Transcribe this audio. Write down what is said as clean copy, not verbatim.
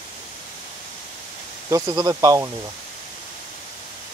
To se zove pauniva.